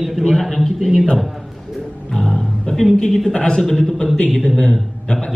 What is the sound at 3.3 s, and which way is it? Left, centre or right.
Speech, left.